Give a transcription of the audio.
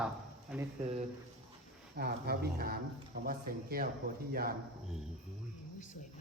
อันนี้คือ พระวิหารของวัดแสงแก้วโพธิญาณ โอ้ย สวย